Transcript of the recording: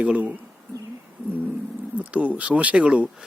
ಮತ್ತು ಸಂಶಯಗಳು.